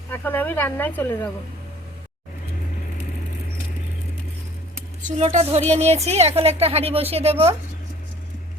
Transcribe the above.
এখন আমি রান্নায় চলে যাব। চুলোটা ধরিয়ে নিয়েছি, এখন একটা হাঁড়ি বসিয়ে দেব।